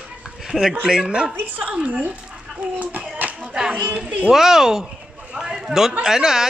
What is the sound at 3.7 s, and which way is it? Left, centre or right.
Speech, right.